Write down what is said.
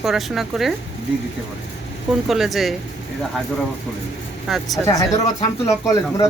পড়াশোনা করে? ডিগ্রিতে পড়ে। কোন কলেজে? এটা হায়দ্রাবাদ কলেজে। আচ্ছা। আচ্ছা, হায়দ্রাবাদ শামসুল হক কলেজ।